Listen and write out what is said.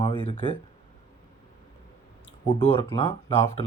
இருக்குது. வுட் ஒர்க்லாம் லாஃப்ட்டில்.